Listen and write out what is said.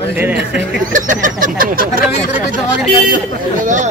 फिर ऐसे। रवि इधर कोई दबा के निकालियो।